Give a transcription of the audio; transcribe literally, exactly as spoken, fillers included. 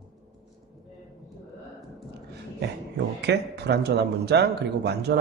네, 이렇게 불완전한 문장 그리고 완전한.